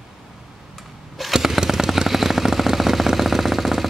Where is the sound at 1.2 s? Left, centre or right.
Centre.